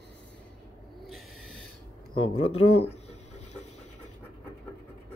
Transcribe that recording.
Dobro, draw.